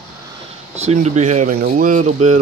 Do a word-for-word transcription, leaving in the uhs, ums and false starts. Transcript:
Seem to be having a little bit